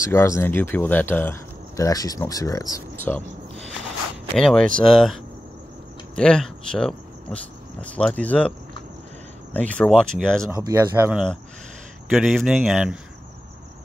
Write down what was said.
Cigars than they do people that actually smoke cigarettes. So, anyways, yeah, so let's light these up. Thank you for watching, guys, and I hope you guys are having a good evening, and